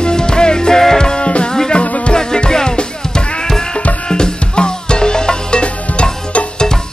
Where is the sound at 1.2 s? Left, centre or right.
Left.